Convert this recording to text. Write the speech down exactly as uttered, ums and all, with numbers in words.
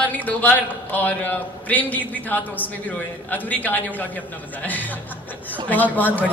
नहीं, दो बार, और प्रेम गीत भी था तो उसमें भी रोए। अधूरी कहानियों का भी अपना मजा है। बहुत बहुत बढ़िया।